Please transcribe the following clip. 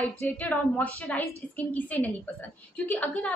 hydrated और moisturised skin किसे नहीं पसंद, क्योंकि अगर आप